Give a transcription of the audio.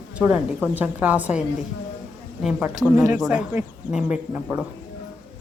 చూడండి, కొంచెం క్రాస్ అయింది నేను పట్టుకున్నది కూడా నేను పెట్టినప్పుడు.